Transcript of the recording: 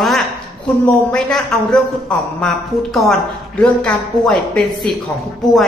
ว่าคุณโมไม่น่าเอาเรื่องคุณอ๋อมมาพูดก่อน เรื่องการป่วยเป็นสิทธิ์ของผู้ป่วย